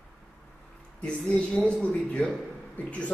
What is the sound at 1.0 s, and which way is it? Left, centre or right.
A man's voice, centre.